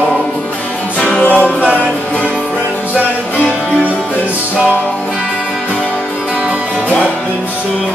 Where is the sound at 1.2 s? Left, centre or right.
Left.